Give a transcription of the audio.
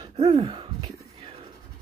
Okay.